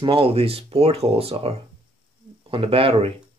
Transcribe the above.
Small these portholes are on the battery.